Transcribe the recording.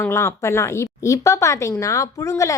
அப்போல்லாம். இப்போ பார்த்தீங்கன்னா புழுங்கல்.